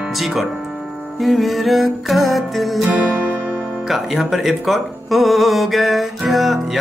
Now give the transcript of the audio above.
जी cord, ये मेरा कातिल का, यहाँ पर एफ कॉर्ड हो गया।